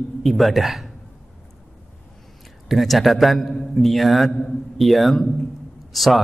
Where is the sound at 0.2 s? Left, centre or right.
Centre.